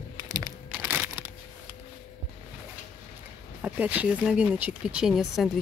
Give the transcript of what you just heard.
Опять же из новиночек печенье сэндвич.